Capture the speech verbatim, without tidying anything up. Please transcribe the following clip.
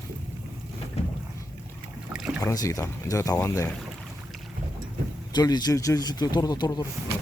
파란색이다. 이제 다 왔네. 저리, 저, 저, 저, 도로, 도로, 도로. 어.